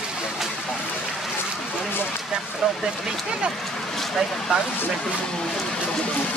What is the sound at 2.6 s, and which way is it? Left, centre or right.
Speech, centre.